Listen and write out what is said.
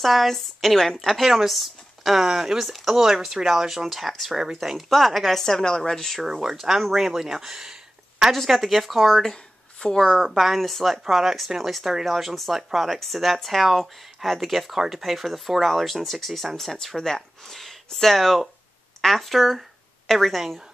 Size. Anyway, I paid almost, it was a little over $3 on tax for everything, but I got a $7 Register Rewards. I'm rambling now. I just got the gift card for buying the select products, spent at least $30 on select products, so that's how I had the gift card to pay for the $4.60 some cents for that. So after everything,